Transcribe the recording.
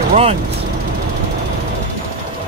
It runs.